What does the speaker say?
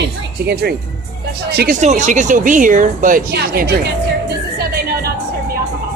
She can't drink. She can still be here, but she just can't drink. This is so they know not to serve me alcohol.